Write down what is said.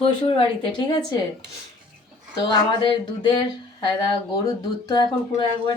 শ্বশুর বাড়িতে, ঠিক আছে? তো আমাদের দুধের গরুর দুধ তো এখন পুরো একবার।